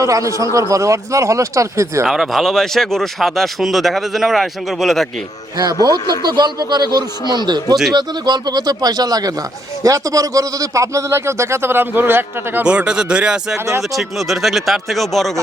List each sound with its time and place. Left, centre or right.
0.0 s a man's voice: right
2.0 s speech: centre
5.8 s speech: right
12.6 s speech: centre